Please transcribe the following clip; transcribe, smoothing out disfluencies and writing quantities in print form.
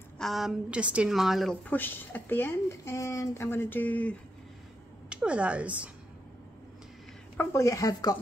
Just in my little push at the end, and I'm going to do two of those. Probably have got